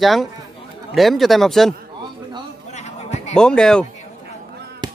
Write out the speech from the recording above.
Trắng. Điểm cho tem học sinh. 4 đều.